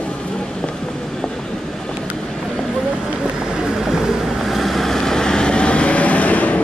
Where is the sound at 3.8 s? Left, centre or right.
Centre; by 6.6 s left.